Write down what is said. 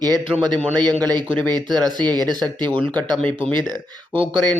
ஏற்றுமதி முனையங்களை குறிவைத்து ரஷ்ய எரிசக்தி உள்கட்டமைப்பு மீது உக்ரைன்.